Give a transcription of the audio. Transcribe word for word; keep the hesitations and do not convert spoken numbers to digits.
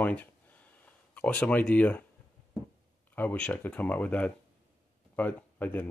Point. Awesome idea. I wish I could come up with that, but I didn't.